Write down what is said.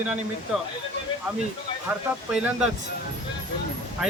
दिनानिमित्त आम्ही भारतात पहिल्यांदाच.